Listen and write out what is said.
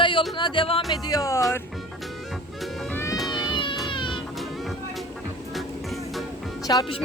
Yoluna devam ediyor. Çarpışma.